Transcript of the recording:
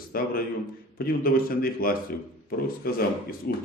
Христа в раю, подібно до весняних ластівок. Пророк сказав із уст.